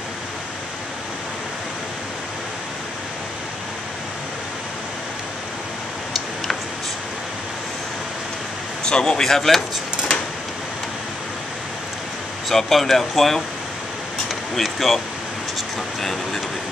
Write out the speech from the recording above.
So what we have left, so I boned our quail. We've got, just cut down a little bit.